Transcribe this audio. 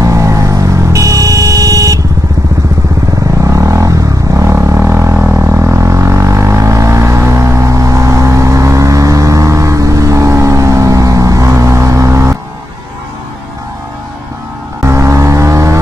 (no speech)